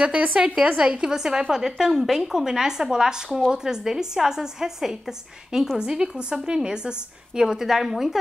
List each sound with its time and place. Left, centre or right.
0.0 s a woman's voice: right